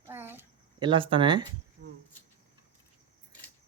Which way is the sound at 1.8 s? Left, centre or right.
Right.